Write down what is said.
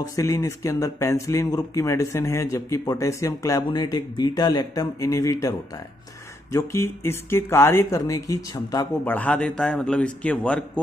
Amoxicillin इसके अंदर penicillin group की मेडिसिन है, जबकि पोटेशियम क्लैवुलनेट एक beta lactam inhibitor होता है जो कि इसके कार्य करने की क्षमता को बढ़ा देता है, मतलब इसके वर्क को।